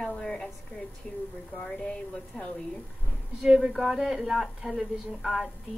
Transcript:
Quelle heure est-ce que tu regardes la télé? Je regarde la télévision à